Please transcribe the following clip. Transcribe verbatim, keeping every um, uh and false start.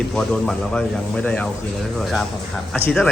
พอโดนหมัดเราก็ยังไม่ได้เอาคืนอะไรเท่าไหร่ ครับผมครับ อาชีพเท่าไหร่